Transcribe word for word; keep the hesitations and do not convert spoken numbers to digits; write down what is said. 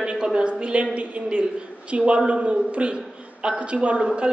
Du commerce di leen di indil ci wàllum prix ak ci wàllum.